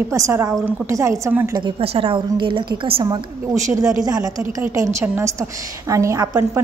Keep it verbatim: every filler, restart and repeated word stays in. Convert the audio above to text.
पसारा आवरून कुठे जायचं म्हटलं की पसारा आवरून गेलं की कसं मग उशीर जरी झाला तरी काही टेन्शन नसतं आणि आपण पण.